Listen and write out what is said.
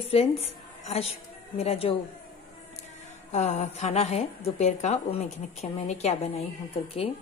Friends, आज मेरा जो खाना है दोपहर का वो मैंने क्या बनाई हूँ करके।